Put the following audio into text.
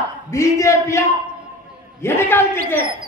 ಬಿಜೆಪಿಯ ಎದೆಗಾರಿಕೆಗೆ.